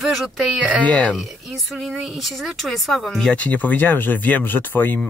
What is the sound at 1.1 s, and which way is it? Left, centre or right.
Speech, centre.